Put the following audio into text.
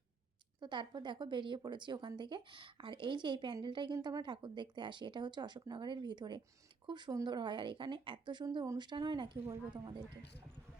তো তারপর দেখো বেরিয়ে পড়েছি ওখান থেকে। আর এই যে এই প্যান্ডেলটাই কিন্তু আমরা ঠাকুর দেখতে আসি, এটা হচ্ছে অশোকনগরের ভিতরে, খুব সুন্দর হয়। আর এখানে এত সুন্দর অনুষ্ঠান হয় না কি বলবো তোমাদেরকে।